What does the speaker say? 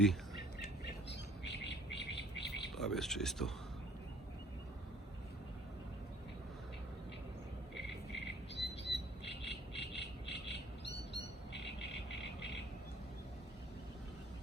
Tam jest czysto.